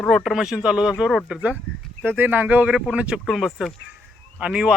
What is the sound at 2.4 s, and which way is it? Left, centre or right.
Speech, right.